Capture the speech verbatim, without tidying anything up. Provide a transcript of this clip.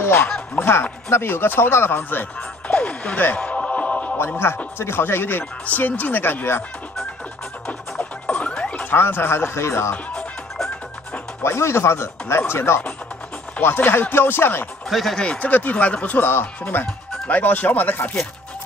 哇，你们看那边有个超大的房子哎，对不对？哇，你们看这里好像有点仙境的感觉。长安城还是可以的啊。哇，又一个房子，来捡到。哇，这里还有雕像哎，可以可以可以，这个地图还是不错的啊，兄弟们，来一包小马的卡片。